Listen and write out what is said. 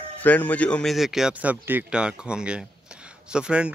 Friend, मुझे उम्मीद है कि आप सब ठीक ठाक होंगे। So friend,